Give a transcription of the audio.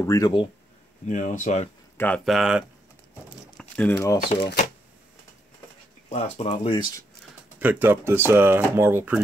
Readable, you know, so I got that. And then also, last but not least, picked up this Marvel